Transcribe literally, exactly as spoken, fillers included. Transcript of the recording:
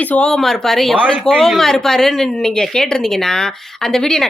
சோகமா இருப்பாரு, எப்படி கோவமா இருப்பாருன்னு நீங்க கேட்டிருந்தீங்கன்னா அந்த வீடியோ நான்.